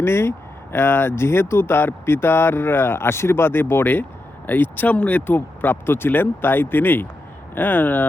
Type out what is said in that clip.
তিনি যেহেতু তার পিতার আশীর্বাদে বড়ে ইচ্ছামৃত প্রাপ্ত ছিলেন, তাই তিনি